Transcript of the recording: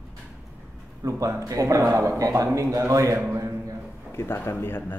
Lupa. Oh, pernah lah, bapak meninggal. Oh iya, bapak meninggal. Kita akan lihat nanti.